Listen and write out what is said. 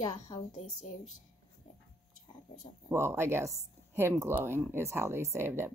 Yeah, how they saved Jack or something. Well, I guess him glowing is how they saved it.